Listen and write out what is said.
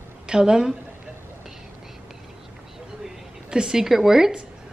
Tell them the secret words.